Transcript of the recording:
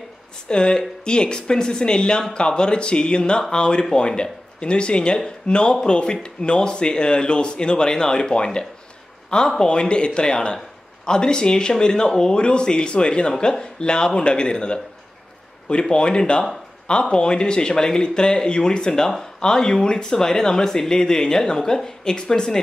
ഈ എക്സ്പെൻസസിനെല്ലാം കവർ ചെയ്യുന്ന ആ ഒരു പോയിന്റ് എന്ന് വെച്ച് കഴിഞ്ഞാൽ no profit no loss എന്ന് പറയുന്ന ആ ഒരു പോയിന്റ്, ആ പോയിന്റ് എത്രയാണ്, അതിനുശേഷം വരുന്ന ഓരോ സെയിൽസും ആയിരിക്കും നമുക്ക് ലാഭം ഉണ്ടാക്കി തരുന്നത്. ഒരു പോയിന്റ് ഉണ്ടാവും, ആ പോയിന്റിന് ശേഷം അല്ലെങ്കിൽ ഇത്ര യൂണിറ്റ്സ് ഉണ്ടാവും, ആ യൂണിറ്റ്സ് വരെ നമ്മൾ സെല്ല് ചെയ്ത് കഴിഞ്ഞാൽ നമുക്ക് എക്സ്പെൻസിനെ